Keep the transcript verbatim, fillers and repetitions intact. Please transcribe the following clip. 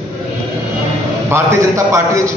Bharatiya Janata party.